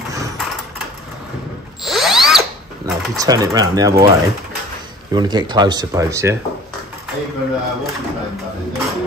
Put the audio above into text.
Now, if you turn it round the other way, you want to get closer, babes, yeah? Even what's his name done it, didn't he?